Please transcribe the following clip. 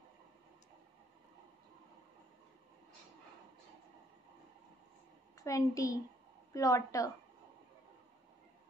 20. Plotter.